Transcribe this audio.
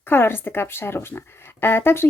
Kolorystyka przeróżna. Także